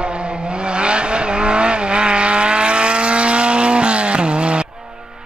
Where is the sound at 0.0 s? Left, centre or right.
Right.